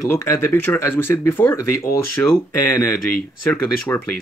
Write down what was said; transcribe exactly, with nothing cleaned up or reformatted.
Look at the picture. As we said before, they all show energy. Circle this word, please.